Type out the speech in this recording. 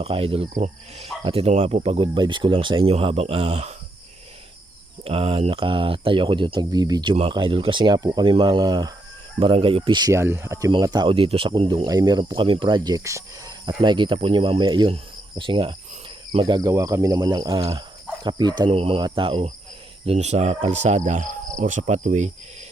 Ka-idol ko. At ito nga po, pag good vibes ko lang sa inyo habang nakatayo ako dito nagbibideo, mga ka-idol. Kasi nga po kami mga barangay official at yung mga tao dito sa Kundong ay meron po kami projects at makikita po niyo mamaya yun. Kasi nga magagawa kami naman ng kapitan ng mga tao dun sa kalsada or sa pathway.